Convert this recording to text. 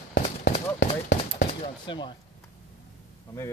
Oh, wait. I think you're on semi. Well, maybe.